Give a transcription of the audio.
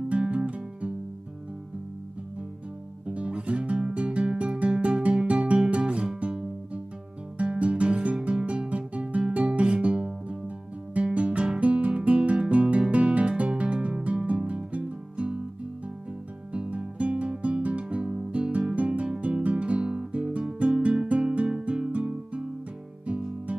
(no speech)